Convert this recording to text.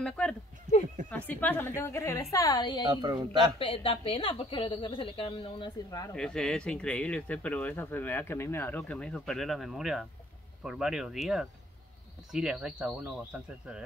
Me acuerdo. Así pasa, me tengo que regresar. Y ahí a preguntar. Da pena porque a los doctores se le quedan a uno así raro. Es increíble usted, pero esa enfermedad que a mí me agarró, que me hizo perder la memoria por varios días, sí le afecta a uno bastante el cerebro.